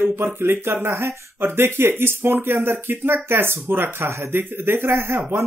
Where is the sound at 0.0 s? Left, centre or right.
Right.